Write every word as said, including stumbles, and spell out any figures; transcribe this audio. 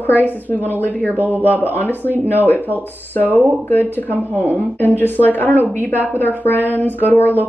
Crisis, we want to live here, blah, blah, blah. But honestly, no, it felt so good to come home and just like, I don't know, be back with our friends, go to our local